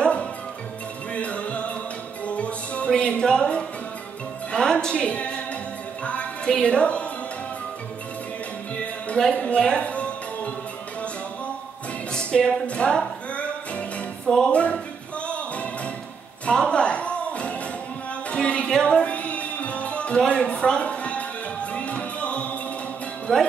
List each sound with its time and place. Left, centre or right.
0.0 s music: left
2.9 s a sound: centre
4.5 s music: centre
8.7 s music: left
12.1 s music: centre
23.3 s speech: centre